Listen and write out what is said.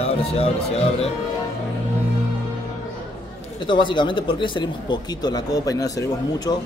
Abre, se abre, se abre. Esto básicamente, ¿por qué le servimos poquito en la copa y no le servimos mucho?